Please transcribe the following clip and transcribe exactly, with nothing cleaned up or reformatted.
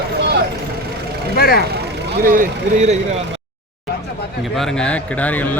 இரு இரு இரு இரு. இங்கே பாருங்கள், கிடாரிகள்லாம்.